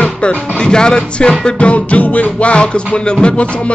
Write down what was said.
Temper. He got a temper, don't do it wild, cause when the luck was on my